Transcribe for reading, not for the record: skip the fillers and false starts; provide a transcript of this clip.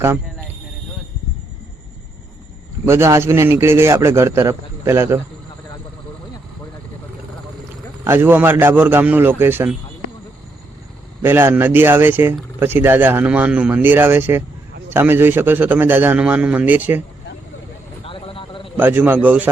કામ. બધું હાંસવીને નીકળી ગઈ આપણે ઘર તરફ. પહેલાં તો આ જુઓ અમારા ડાભોર ગામનું લોકેશન. પહેલાં નદી આવે છે, પછી દાદા હનુમાનનું મંદિર આવે છે. સામે જોઈ શકો છો તમે, દાદા હનુમાનનું મંદિર છે. બાજુમાં ગૌશાળા.